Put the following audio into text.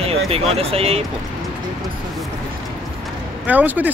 Eu peguei uma dessa aí, pô. É 1,55.